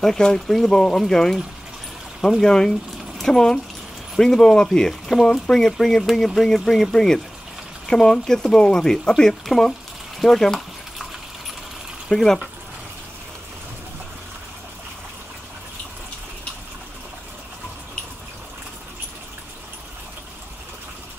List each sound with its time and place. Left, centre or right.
0.0 s speech: centre
2.4 s speech: centre
12.1 s speech: centre